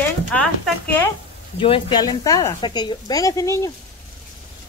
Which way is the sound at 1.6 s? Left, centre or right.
Centre.